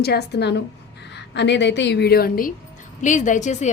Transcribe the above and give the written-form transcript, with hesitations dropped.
చేస్తున్నాను అనేది అయితే ఈ వీడియో అండి. ప్లీజ్ దయచేసి.